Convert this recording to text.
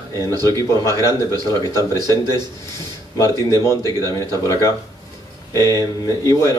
Nuestro equipo es más grande, pero son los que están presentes. Martín de Monte, que también está por acá. Y bueno,